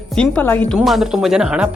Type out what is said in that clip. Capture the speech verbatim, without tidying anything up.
Simple ಆಗಿ ತುಂಬ ಅಂದ್ರೆ ತುಂಬ ಜನ ಹಣ.